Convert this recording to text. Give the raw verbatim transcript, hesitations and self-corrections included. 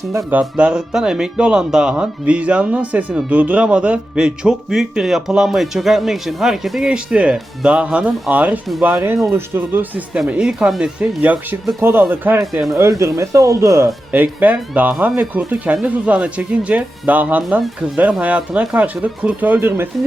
Gaddarlıktan emekli olan Dağhan vicdanının sesini durduramadı ve çok büyük bir yapılanmayı çökertmek için harekete geçti. Dağhan'ın Arif Mübarek'in oluşturduğu sisteme ilk hamlesi yakışıklı Kod adlı karakterini öldürmesi oldu. Ekber, Dağhan ve Kurt'u kendi tuzağına çekince Dağhan'dan kızların hayatına karşılık Kurt'u öldürmesini